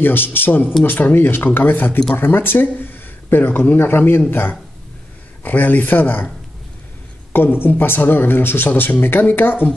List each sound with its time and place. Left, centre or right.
0.0 s speech: left
5.4 s speech: left
7.3 s speech: left